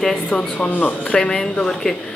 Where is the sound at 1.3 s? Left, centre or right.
Centre.